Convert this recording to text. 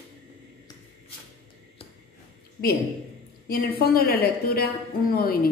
Bien, y en el fondo de la lectura, un nuevo inicio.